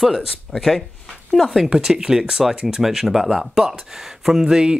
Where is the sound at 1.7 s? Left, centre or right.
Centre.